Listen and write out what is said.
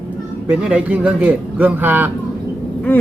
เป็นยังไงกินเครื่องเทศเครื่องคา